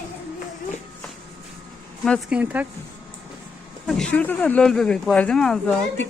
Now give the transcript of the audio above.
Maskeni tak. Bak şurada da lol bebek var, değil mi Azra?